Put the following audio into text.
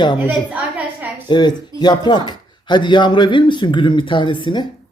Yağmurcuğum. Evet arkadaşlar. Evet Yaprak. Hadi Yağmur'a verir misin gülüm bir tanesini?